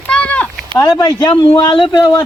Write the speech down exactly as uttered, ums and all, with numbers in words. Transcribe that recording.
અરે પૈસા હું આલું પેલો.